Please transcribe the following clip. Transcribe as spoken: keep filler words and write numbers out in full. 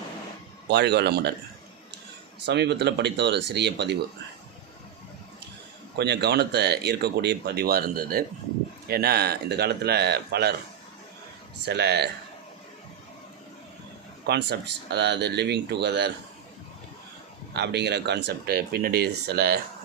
வாழ்க வளமுடன். சமீபத்தில் படித்த ஒரு சிறிய பதிவு கொஞ்சம் கவனத்தை ஈர்க்கக்கூடிய பதிவாக இருந்தது. ஏன்னா இந்த காலத்தில் பலர் சில கான்செப்ட்ஸ், அதாவது லிவிங் டுகெதர் அப்படிங்கிற கான்செப்ட்டு பின்னாடி சில.